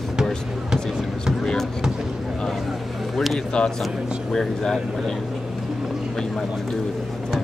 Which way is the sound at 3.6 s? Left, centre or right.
Centre.